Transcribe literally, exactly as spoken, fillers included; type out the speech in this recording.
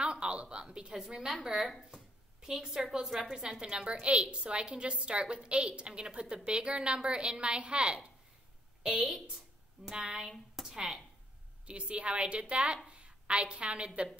All of them, because remember, pink circles represent the number eight, so I can just start with eight. I'm gonna put the bigger number in my head. Eight, nine, ten. Do you see how I did that? I counted the